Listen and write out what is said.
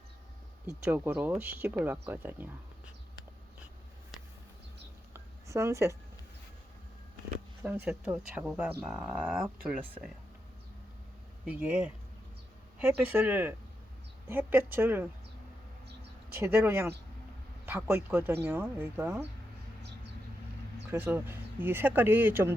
이쪽으로 시집을 왔거든요. 선셋도 자구가 막 둘렀어요. 이게 햇볕을 제대로 그냥 받고 있거든요, 여기가. 그래서 이 색깔이 좀.